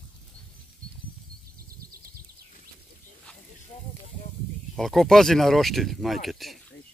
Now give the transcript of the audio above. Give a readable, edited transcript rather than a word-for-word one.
Ali ko pazi na roštilj, majke ti?